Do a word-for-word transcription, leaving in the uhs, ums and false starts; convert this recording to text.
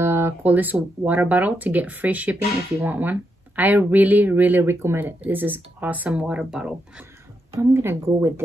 Uh, Coolest water bottle to get free shipping if you want one. I really, really recommend it. This is awesome water bottle. I'm gonna go with